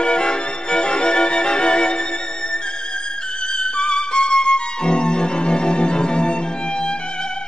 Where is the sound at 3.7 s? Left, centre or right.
Left.